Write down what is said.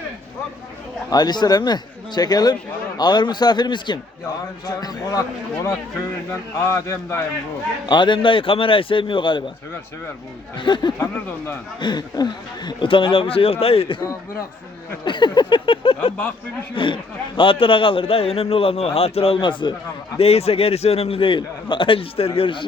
Hayırlı işler emmi. Çekelim. Ağır misafirimiz kim? Bolat köyünden Adem dayım bu. Adem dayı kamerayı sevmiyor galiba. Sever sever bu. Sever. Tanır da ondan. Utanacak bir şey yok dayı. Bırak şunu ya. Lan bak bir şey yok. Hatıra kalır dayı. Önemli olan o. Hatıra olması. Değilse gerisi önemli değil. Hayırlı işler, görüşürüz.